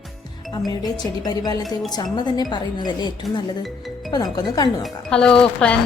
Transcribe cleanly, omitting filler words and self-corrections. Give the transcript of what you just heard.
അമ്മയുടെ ചെടി പരിപാലനത്തെക്കുറിച്ച് അമ്മ തന്നെ പറയുന്നതല്ലേ ഏറ്റവും നല്ലത്. അപ്പോൾ നമുക്കൊന്ന് കണ്ടു നോക്കാം. Hello friends.